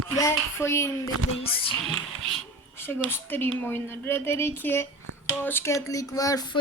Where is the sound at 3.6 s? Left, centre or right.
Centre.